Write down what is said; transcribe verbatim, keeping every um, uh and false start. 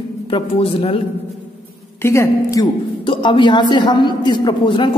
proportional, ठीक है, Q. तो अब यहां से हम इस प्रपोर्शनल को